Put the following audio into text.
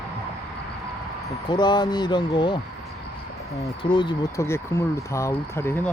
고라니 이런 거 들어오지 못하게 그물로 다 울타리 해놨.